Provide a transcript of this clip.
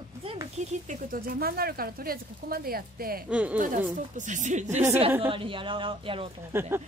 全部切っていくと邪魔になるから、とりあえずここまでやって、まだストップさせる。11月の終わりにやろうと思って。